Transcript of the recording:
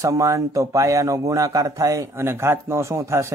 સમાન, તો પાયાનો ગુણાકાર થાય અને ઘાતનો શું થશે?